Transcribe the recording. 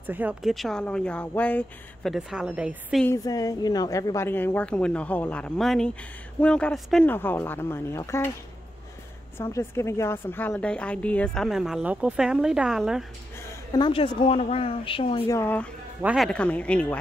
To help get y'all on y'all way for this holiday season. You know, everybody ain't working with no whole lot of money. We don't got to spend no whole lot of money, okay? So I'm just giving y'all some holiday ideas. I'm at my local Family Dollar, and I'm just going around showing y'all. Well, I had to come here anyway.